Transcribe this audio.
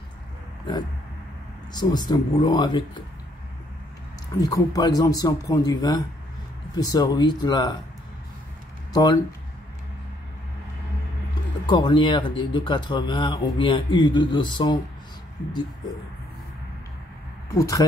C'est un boulon avec, par exemple, si on prend du vin, épaisseur 8, la tôle cornière de 80 ou bien U de 200, poutrelle.